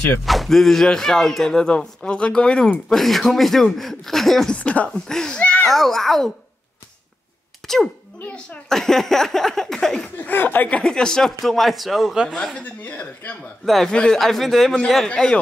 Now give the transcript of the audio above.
Dit is echt goud, hè, let op. Wat kom je doen? Wat kom je doen? Ga je me slaan? Auw, auw. Ptjoe. Kijk, hij kijkt echt zo dom uit zijn ogen. Ja, maar hij vindt het niet erg, kijk maar. Nee, hij vindt het helemaal niet erg. Hé joh.